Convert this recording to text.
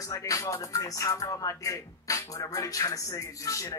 Like they father piss, hop on my dick. What I'm really trying to say is your shit.